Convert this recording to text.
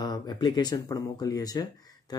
Application પણ મોકલીએ છીએ.